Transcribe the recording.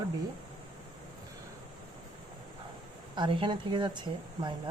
B, আর এখানে থেকে যাচ্ছে মাইনাস।